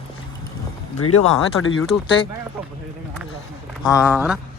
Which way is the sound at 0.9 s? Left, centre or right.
Left.